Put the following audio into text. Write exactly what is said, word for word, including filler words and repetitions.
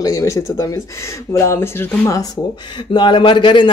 Nie myśleć, co tam jest. Wolałam myśleć, że to masło. No ale margaryna.